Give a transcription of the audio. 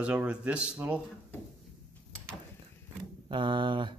Over this little